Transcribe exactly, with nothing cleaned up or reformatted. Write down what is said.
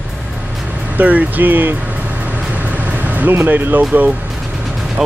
Third gen illuminated logo.